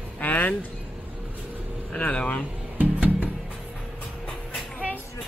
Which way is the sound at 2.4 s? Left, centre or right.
Right.